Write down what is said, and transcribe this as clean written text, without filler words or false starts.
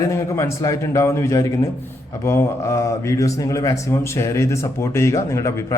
നിങ്ങൾക്ക് മനസ്സിലായിട്ടുണ്ടാവുമെന്ന് വിചാരിക്കുന്നു. അപ്പോൾ വീഡിയോസ് നിങ്ങൾ മാക്സിമം ഷെയർ ചെയ്ത് സപ്പോർട്ട് ചെയ്യുക. നിങ്ങളുടെ അഭിപ്രായം.